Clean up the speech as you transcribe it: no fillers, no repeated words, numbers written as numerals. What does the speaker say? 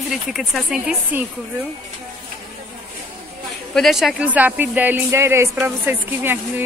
Fica de 65, viu? Vou deixar aqui o zap dela, o endereço pra vocês que vêm aqui no